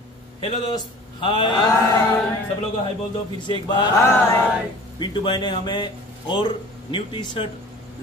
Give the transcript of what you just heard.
Hello दोस्त, हाय। सब लोग हाय बोल दो फिर से एक बार। पिंटू भाई ने हमें और new T shirt.